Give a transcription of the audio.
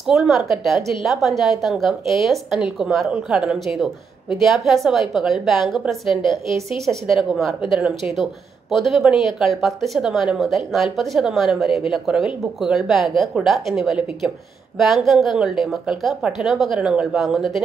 School market ജില്ലാ പഞ്ചായത്ത് അംഗം AS Anilkumar ഉദ്ഘാടനം ചെയ്തു. വിദ്യാഭ്യാസ വായ്പകൾ bank president AC Sasidharakumar വിതരണം ചെയ്തു. പൊതുവിപണിയേക്കാൾ 10% മുതൽ 40% വരെ വിലക്കുറവിൽ ബുക്കുകൾ, ബാഗ്, കുട എന്നിവ ലഭിക്കും. ബാങ്ക് അംഗങ്ങളുടെ മക്കൾക്ക് പഠനോപകരണങ്ങൾ വാങ്ങുന്നതിന്.